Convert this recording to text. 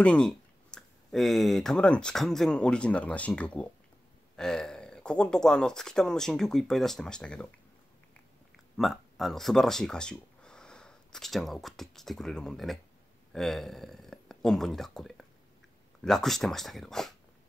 ぶりに、タムランチ完全オリジナルな新曲を、ここのとこ月玉の新曲いっぱい出してましたけど、まあ、素晴らしい歌詞を月ちゃんが送ってきてくれるもんでね、おんぶに抱っこで楽してましたけど。